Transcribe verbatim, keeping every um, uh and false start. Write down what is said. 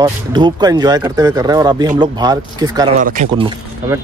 और धूप का एंजॉय करते हुए कर रहे हैं। और अभी हम लोग बाहर किस कारण आ रखे हैं कुन्नू? हमें।